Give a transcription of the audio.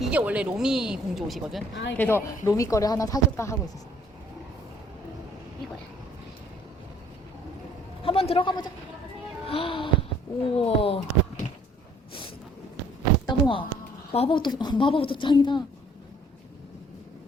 이게 원래 로미 공주 옷이거든. 그래서 로미 거를 하나 사줄까 하고 있었어. 이거야. 한번 들어가 보자. 우와. 따봉아, 마법 도장이다.